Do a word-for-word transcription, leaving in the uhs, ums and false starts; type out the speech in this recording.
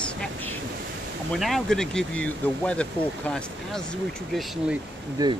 Exceptional. And we're now going to give you the weather forecast as we traditionally do.